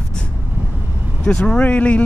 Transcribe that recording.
Just really